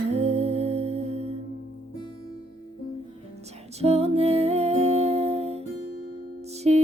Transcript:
잘 전해.